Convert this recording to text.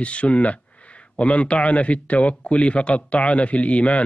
السنة، ومن طعن في التوكل فقد طعن في الإيمان.